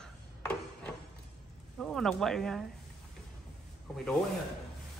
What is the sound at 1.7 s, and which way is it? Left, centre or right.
Speech, centre.